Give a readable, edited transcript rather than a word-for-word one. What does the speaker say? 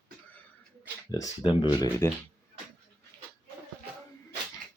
Eskiden böyleydi.